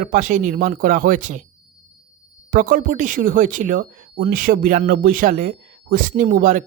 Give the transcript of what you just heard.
পাশেই নির্মাণ করা হয়েছে। প্রকল্পটি শুরু হয়েছিল 1992 সালে হুসনি মুবারক।